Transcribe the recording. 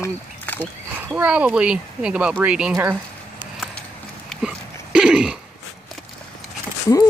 We'll probably think about breeding her.